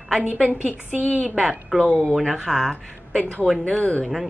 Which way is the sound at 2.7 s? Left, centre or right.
Left.